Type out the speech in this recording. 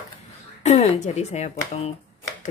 Jadi saya potong.